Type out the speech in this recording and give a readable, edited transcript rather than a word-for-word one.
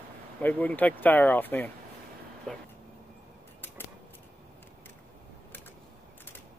Maybe we can take the tire off then. So.